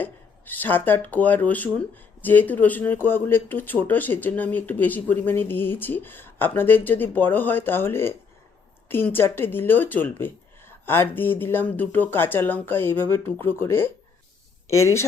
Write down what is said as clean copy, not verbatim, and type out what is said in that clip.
7-8 কোয়া রসুন। যেহেতু রসুনের কোয়াগুলো একটু ছোট সেজন্য আমি একটু বেশি পরিমাণে দিয়েছি। আপনাদের যদি বড় হয় তাহলে 3-4টে দিলেও চলবে। আর দিয়ে দিলাম দুটো কাঁচা লঙ্কা এইভাবে টুকরো করে। এরই।